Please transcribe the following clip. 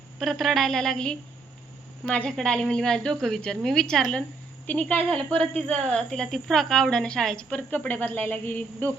परत रडायला लागली, माझ्याकडे आली, म्हणली माझं डोकं विचार. मी विचारलं, तिने काय झालं परत तिला ती फ्रॉक आवडाना शाळेची, परत कपडे बदलायला गेली, डोकं.